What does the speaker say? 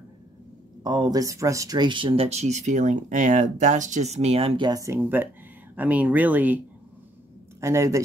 All this frustration that she's feeling. And that's just me, I'm guessing. But, I mean, really, I know that